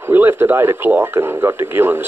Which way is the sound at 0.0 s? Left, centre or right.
Right.